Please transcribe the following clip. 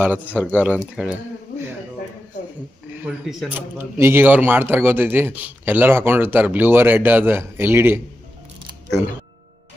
ಭಾರತ ಸರ್ಕಾರ ಅಂತ ಹೇಳಿ. ಪೊಲಿಟಿಷಿಯನ್. ಈಗೀಗ ಅವ್ರು ಮಾಡ್ತಾರೆ ಗೊತ್ತೈತಿ, ಎಲ್ಲರೂ ಹಾಕೊಂಡಿರ್ತಾರೆ ಬ್ಲೂ ರೆಡ್ ಅದು LED.